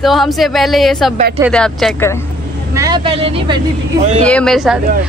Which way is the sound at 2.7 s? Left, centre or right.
Centre.